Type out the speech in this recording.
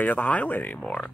The highway anymore.